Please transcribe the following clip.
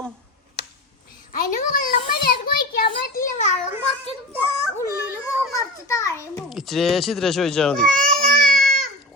അതിന് വെള്ളം മര്യാദക്ക് ഒഴിക്കാൻ പറ്റില്ല. വെള്ളം കുറച്ച് ഉള്ളിൽ പോകും, കുറച്ച് താഴെ പോകും. ഇച്ചിരേശം ഇച്ചിരേശം ഒഴിച്ചാൽ മതി.